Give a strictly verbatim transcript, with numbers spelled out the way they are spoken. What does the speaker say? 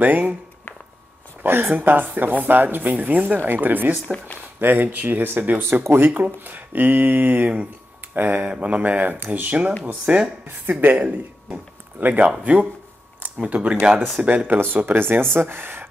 Bem? Pode sentar, fica à vontade. Bem-vinda à entrevista. Né, a gente recebeu o seu currículo e é, meu nome é Regina, você? Cibele. Legal, viu? Muito obrigada, Cibele, pela sua presença.